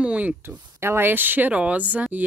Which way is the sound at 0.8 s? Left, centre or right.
Right.